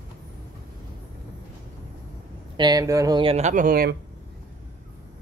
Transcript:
Em đưa anh Hương cho anh hấp Hương em.